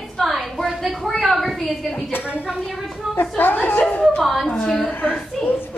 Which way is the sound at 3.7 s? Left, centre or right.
Left.